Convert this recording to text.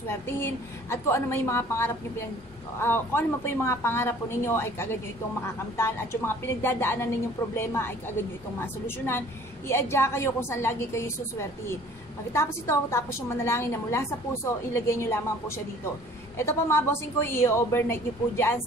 Swertihin at kung ano may mga pangarap niyo, kung ano man po yung mga pangarap po ninyo ay kaagad nyo itong makakamtan at yung mga pinagdadaanan ninyong problema ay kaagad nyo itong masolusyonan. Iadya kayo kung saan lagi kayo suswertihin. Pagkatapos ito, tapos yung manalangin na mula sa puso, ilagay nyo lamang po siya dito. Ito po mga bossing ko, i-overnight nyo po dyan.